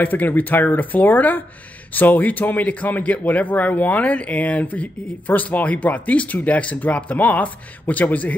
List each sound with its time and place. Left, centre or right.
0.0 s a man's voice: left